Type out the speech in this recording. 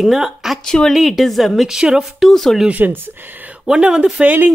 Actually it is a mixture of two solutions. ஒன்று வந்து failing.